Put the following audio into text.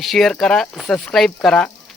Share करा, subscribe करा.